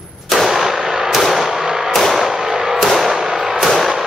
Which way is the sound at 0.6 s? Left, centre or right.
Centre.